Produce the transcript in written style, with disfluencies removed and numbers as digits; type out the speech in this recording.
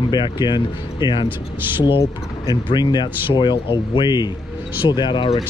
Back in and slope and bring that soil away so that our